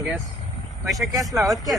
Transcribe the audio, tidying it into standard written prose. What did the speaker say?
Cache. પૈસા cache લાવો કે.